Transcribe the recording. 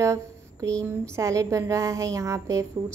Cream salad बन रहा है, यहाँ पे फ्रूट।